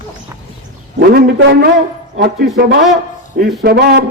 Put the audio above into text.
म्हणून मित्रांनो, आजची सभा ही सभा.